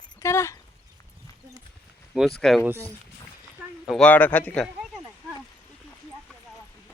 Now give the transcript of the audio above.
चला. ऊस काय ऊस वाडा खाते का?